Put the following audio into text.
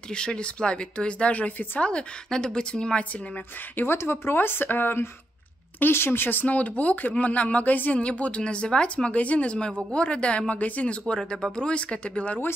Решили сплавить. То есть даже официалы, надо быть внимательными. И вот вопрос. Ищем сейчас ноутбук, магазин не буду называть, магазин из моего города, магазин из города Бобруйск, это Беларусь.